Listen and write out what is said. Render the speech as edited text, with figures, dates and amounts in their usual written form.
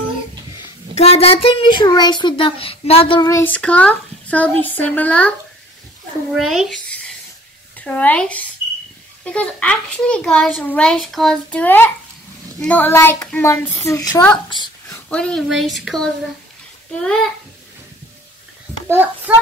Guys, I think we should race with another race car, so it'll be similar to race. Because actually, guys, race cars do it, not like monster trucks. Only race cars do it. But some